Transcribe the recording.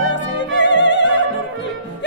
Sie wieder.